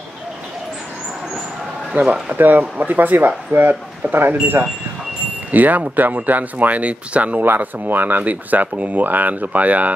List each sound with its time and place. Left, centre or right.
2.0 s speech: centre
2.3 s speech: right
7.4 s speech: right